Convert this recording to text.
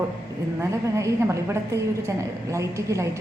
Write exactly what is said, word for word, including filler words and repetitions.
ഇന്നലെ പിന്നെ ഈ ഞാൻ പറഞ്ഞു, ഇവിടുത്തെ ഈ ഒരു ജന ലൈറ്റിക്ക് ലൈറ്റ്.